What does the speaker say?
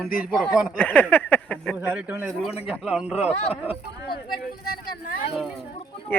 తీసి పడుకోను. ఒకసారి ఇటు ఎదురుకుండా అలా ఉండరు. పెట్టుకునే దానికన్నా.